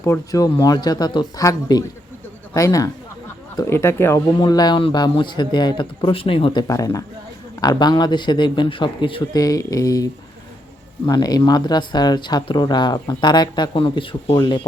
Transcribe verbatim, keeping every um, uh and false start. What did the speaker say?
তাৎপর্য, মর্যাদা তো থাকবেই, তাই না? তো এটাকে অবমূল্যায়ন বা মুছে দেয়া এটা তো প্রশ্নই হতে পারে না। আর বাংলাদেশে দেখবেন সব কিছুতেই এই মানে এই মাদ্রাসার ছাত্ররা তারা একটা কোনো কিছু করলে।